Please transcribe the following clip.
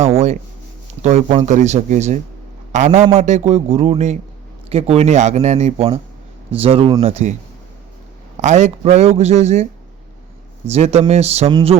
હોય તોય પણ કરી શકે છે. આના માટે કોઈ ગુરુની કે કોઈની આજ્ઞાની પણ જરૂર નથી. આ એક પ્રયોગ જે છે, જે તમે સમજો.